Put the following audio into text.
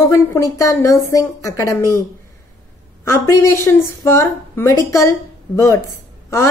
Mohan Punitha Nursing Academy. Abbreviations for medical words.